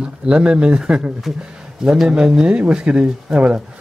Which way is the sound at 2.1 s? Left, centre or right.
Centre.